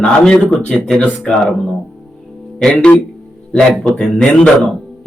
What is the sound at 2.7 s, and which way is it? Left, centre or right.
Speech, centre.